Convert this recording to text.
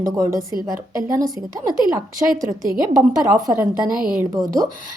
Gold, silver ಎಲ್ಲನೂ ಸಿಗುತ್ತೆ. ಮತ್ತು ಇಲ್ಲಿ ಅಕ್ಷಯ ತೃತೀಯಗೆ ಬಂಪರ್ ಆಫರ್ ಅಂತಲೇ ಹೇಳ್ಬೋದು.